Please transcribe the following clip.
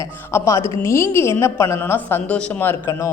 அப்போ அதுக்கு நீங்கள் என்ன பண்ணணும்னா சந்தோஷமாக இருக்கணும்.